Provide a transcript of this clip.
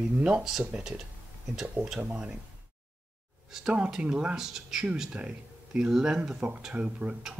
Not submitted into AutoMining. Starting last Tuesday, the 11th of October at